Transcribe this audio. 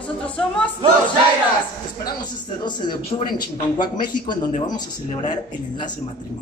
Nosotros somos Los Jairas. Te esperamos este 12 de octubre en Chiconcuac, México, en donde vamos a celebrar el enlace matrimonial.